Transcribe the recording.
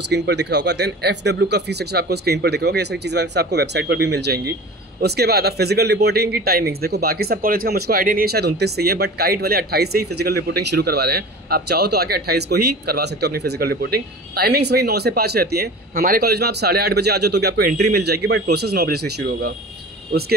Screen पर दिख रहा होगा। Then FW का फीस स्ट्रक्चर आपको स्क्रीन पर दिख रहा होगा। ये सारी चीज़ें आपको वेबसाइट पर भी मिल जाएंगी। उसके बाद आप फिजिकल रिपोर्टिंग की टाइमिंग्स देखो, बाकी सब कॉलेज का मुझको आइडिया नहीं है, शायद 29 से ही है, बट काइट वाले 28 से ही फिजिकल रिपोर्टिंग शुरू करवा रहे हैं। आप चाहो तो आके 28 को ही करवा सकते हो अपनी physical reporting. Timings वही 9 से 5 रहती हैं। हमारे कॉलेज में आप 8:30 बजे आ जाओ तो भी आपको एंट्री मिल जाएगी, बट प्रोसेस 9 बजे से शुरू होगा। उसके